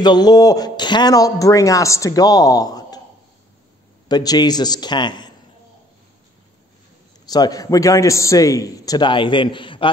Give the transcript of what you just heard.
The law cannot bring us to God, but Jesus can. So we're going to see today then